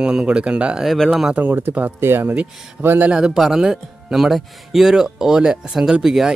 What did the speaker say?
ഒന്നും കൊടുക്കണ്ട, വെള്ളം മാത്രം കൊടുത്ത് പറത്തിയാൽ മതി. അപ്പോൾ എന്തായാലും അത് പറന്ന് നമ്മുടെ ഈ ഒരു ഓല സങ്കല്പിക്കുക.